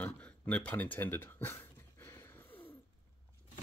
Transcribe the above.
No pun intended.